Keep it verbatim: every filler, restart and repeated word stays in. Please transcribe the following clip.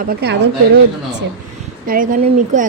পাপাকে আদর করেও দিচ্ছে। আর এখানে মিকো।